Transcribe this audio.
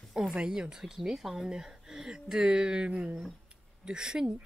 Envahi entre guillemets, enfin de chenilles.